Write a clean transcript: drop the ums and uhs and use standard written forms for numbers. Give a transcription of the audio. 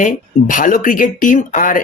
ভালো cricket team আর।